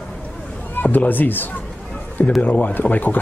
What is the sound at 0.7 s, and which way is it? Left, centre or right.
Speech, left.